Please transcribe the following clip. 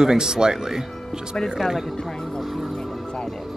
Moving slightly, just barely. But it's got like a triangle pyramid inside it.